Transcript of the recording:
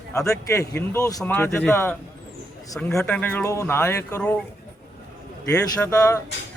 ಅದಕ್ಕೆ ಹಿಂದೂ ಸಮಾಜದ ಸಂಘಟನೆಗಳು, ನಾಯಕರು, ದೇಶದ